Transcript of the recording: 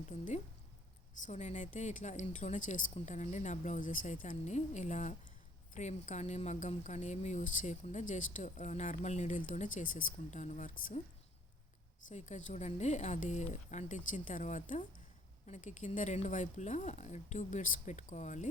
ఉంటుంది. సో నేనైతే ఇట్లా ఇంట్లోనే చేసుకుంటానండి నా బ్లౌజెస్ అయితే అన్నీ. ఇలా ఫ్రేమ్ కానీ మగ్గం కానీ ఏమి యూజ్ చేయకుండా జస్ట్ నార్మల్ నీడిల్తోనే చేసేసుకుంటాను వర్క్స్. సో ఇక్కడ చూడండి, అది అంటించిన తర్వాత మనకి కింద రెండు వైపులా ట్యూబ్ బీడ్స్ పెట్టుకోవాలి.